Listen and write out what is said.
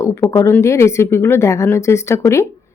উপকরণ দিয়ে রেসিপিগুলো দেখানোর চেষ্টা করি।